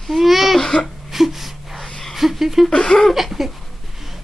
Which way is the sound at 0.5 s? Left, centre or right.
Centre.